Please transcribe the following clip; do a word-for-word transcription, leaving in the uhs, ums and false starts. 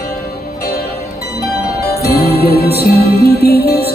人生一滴。